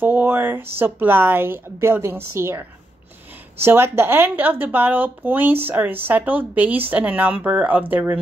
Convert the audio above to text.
4 supply buildings here. So at the end of the battle, points are settled based on the number of the